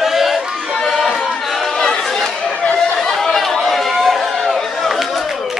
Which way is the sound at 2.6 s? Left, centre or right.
Left.